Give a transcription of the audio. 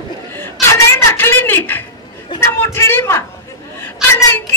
Anaenda clinic na Mutilima, anaingia.